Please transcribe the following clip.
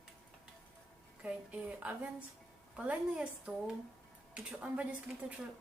Okej, a więc kolejny jest tu. I czy on będzie skryty, czy...